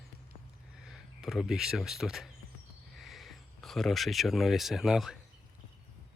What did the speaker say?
Пробігся ось тут. Хороший чорновий сигнал.